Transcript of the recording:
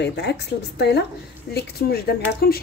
عكس البسطيله اللي كنت موجده معكم.